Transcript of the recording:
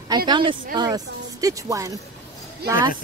I found a Stitch one last.